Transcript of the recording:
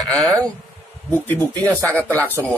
Bukti-buktinya sangat telak semua.